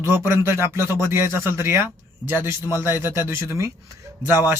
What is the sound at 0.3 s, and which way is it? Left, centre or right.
Speech, right.